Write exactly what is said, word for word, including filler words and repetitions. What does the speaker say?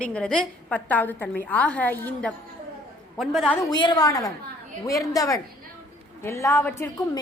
அப்படிங்கிறது பத்தாவது தன்மை. ஆக இந்த ஒன்பதாவது உயர்வானவன், உயர்ந்தவன், எல்லாவற்றிற்கும்.